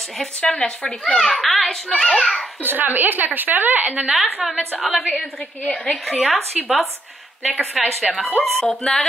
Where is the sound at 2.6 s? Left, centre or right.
Right.